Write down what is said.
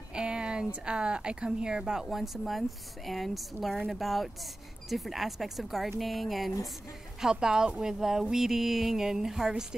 And I come here about once a month and learn about different aspects of gardening and help out with weeding and harvesting.